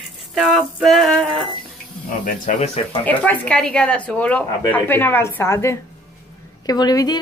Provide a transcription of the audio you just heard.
Stop! No, pensa, questo è fantastico. E poi scarica da solo, Ah, beh, appena avanzate. Che volevi dire?